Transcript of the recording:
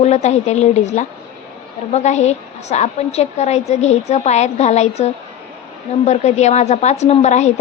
बोलत आहे त्या लेडीजला. तर बघा, हे असं आपण चेक करायचं, घ्यायचं, पायात घालायचं. नंबर कधी आहे? माझा 5 नंबर आहे.